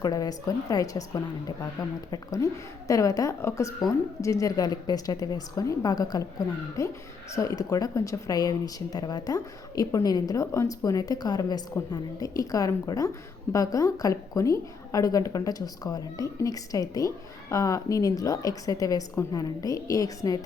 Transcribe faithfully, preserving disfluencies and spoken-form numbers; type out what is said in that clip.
కూడా వేసుకొని ఫ్రై చేసుకున్నానండి బాగా మూత పెట్టుకొని. తర్వాత ఒక spoon ginger garlic paste అయితే వేసుకొని బాగా కలుపుకున్నానండి. సో ఇది కూడా కొంచెం ఫ్రై అవనిచ్చిన తర్వాత ఇప్పుడు నేను ఇందులో వన్ స్పూన్ అయితే కారం వేసుకుంటున్నానండి. ఈ కారం కూడా బాగా కలుపుకొని అడుగంటకుండా చూసుకోవాలండి. నెక్స్ట్ అయితే నేను ఇందులో ఎగ్స్ అయితే వేసుకుంటున్నానండి. ఈ ఎగ్స్ని అయితే